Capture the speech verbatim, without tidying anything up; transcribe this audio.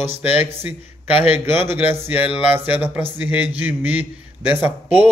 Taxi, carregando Graciele Lacerda para se redimir dessa porra.